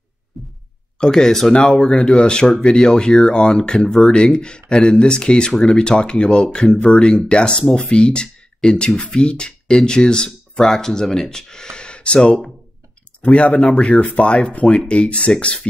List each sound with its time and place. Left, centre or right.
0.3 s pulse: centre
1.1 s speech: centre
1.8 s speech: left
2.5 s speech: centre
3.3 s speech: left
5.6 s speech: centre; by 13.5 s left
13.5 s speech: centre
13.7 s speech: left